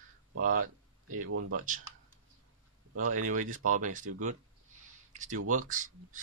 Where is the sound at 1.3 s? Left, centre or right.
Right.